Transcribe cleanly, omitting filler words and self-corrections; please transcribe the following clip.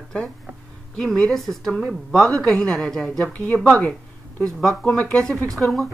लगता है कि मेरे सिस्टम में बग कहीं ना रह जाए, जबकि ये बग है। तो इस बग को मैं कैसे फिक्स करूंगा?